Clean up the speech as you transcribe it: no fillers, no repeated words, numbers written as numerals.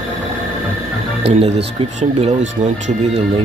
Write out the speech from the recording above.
In the description below is going to be the link.